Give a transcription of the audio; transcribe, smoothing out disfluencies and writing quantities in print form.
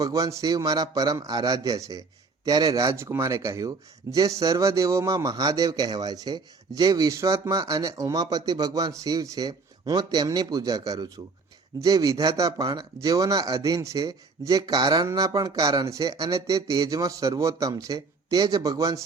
ભગવાન શિવ મારા પરમ આરાધ્ય છે. ત્યારે રાજકુમારે કહ્યું, જે સર્વદેવોમાં મહાદેવ કહેવાય છે, જે વિશ્વાત્મા અને ઉમાપતિ ભગવાન શિવ છે, હું તેમની પૂજા કરું છું. જે વિધાતા પણ જેઓના અધીન છે, જે કારણના પણ કારણ છે અને તે તેજમાં સર્વોત્તમ છે, તે જ ભગવાન.